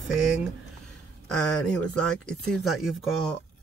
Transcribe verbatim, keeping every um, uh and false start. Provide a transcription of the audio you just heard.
Thing. And he was like, it seems like you've got